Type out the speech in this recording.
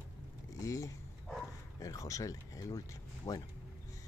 Y el Josele, el último. Bueno.